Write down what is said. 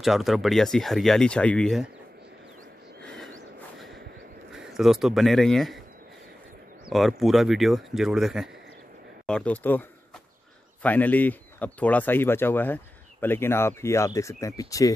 चारों तरफ बढ़िया सी हरियाली छाई हुई है। तो दोस्तों बने रहिए और पूरा वीडियो ज़रूर देखें। और दोस्तों फाइनली अब थोड़ा सा ही बचा हुआ है, पर लेकिन आप देख सकते हैं पीछे।